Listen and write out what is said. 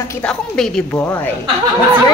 Nakita akong baby boy. What's your